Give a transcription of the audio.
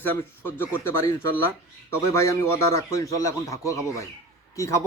আমি সহ্য করতে পারি ইনশাল্লাহ। তবে ভাই আমি অদা রাখবো ইনশাল্লাহ। এখন ঢাকুয়া খাবো ভাই। কি খাবো?